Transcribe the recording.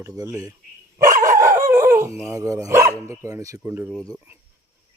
ತೋಟದಲ್ಲಿ ನಾಗರ ಹಾವೊಂದು ಕಾಣಿಸಿಕೊಂಡಿರುವುದು.